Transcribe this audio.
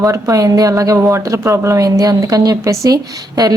Power పోయింది, అలాగే water problem అయింది. అందుకని చెప్పేసి ఎర్లీ.